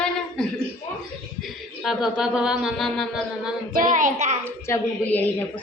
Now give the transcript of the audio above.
પાપા પાપા મામા મામા મામા મામા ચા ગુલગુલિયા લીધા.